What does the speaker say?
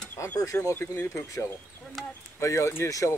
I'm pretty sure most people need a poop shovel. But you need a shovel.